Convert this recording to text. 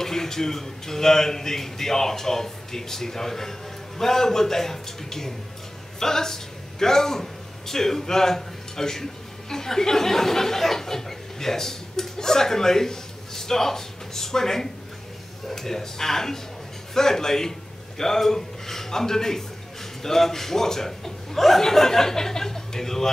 Looking to learn the art of deep sea diving, where would they have to begin? First, go to the ocean. Yes. Secondly, start swimming. Yes. And thirdly, go underneath the water. In